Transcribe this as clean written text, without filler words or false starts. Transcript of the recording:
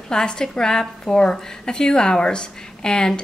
Plastic wrap for a few hours, and